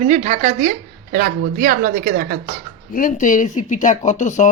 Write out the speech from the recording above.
Minute Dhaka দিয়ে রাখবো, দিয়ে আপনাদেরকে দেখাচ্ছি। দেখলেন তো এই রেসিপিটা কত সহজ।